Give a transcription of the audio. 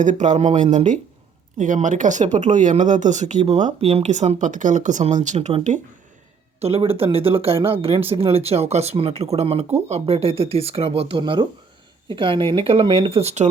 అనేది ప్రారంభమైందండి. ఇక మరి కాసేపట్లో ఈ అన్నదాత సుఖీభవ, పిఎం కిసాన్ పథకాలకు సంబంధించినటువంటి తొలి విడత నిధులకు ఆయన గ్రీన్ సిగ్నల్ ఇచ్చే అవకాశం ఉన్నట్లు కూడా మనకు అప్డేట్ అయితే తీసుకురాబోతున్నారు. ఇక ఆయన ఎన్నికల మేనిఫెస్టోలో.